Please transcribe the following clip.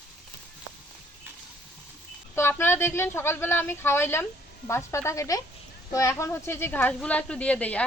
তো আপনারা দেখলেন সকালবেলা আমি খাওয়াইলাম বাঁশপাতা কেটে। তো এখন হচ্ছে যে ঘাসগুলো একটু দিয়ে দেই।